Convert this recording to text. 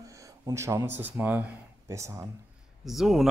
Und schauen uns das mal besser an. So,